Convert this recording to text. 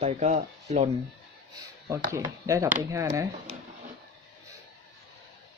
ไปก็ลน โอเค ได้ดับเลข5นะ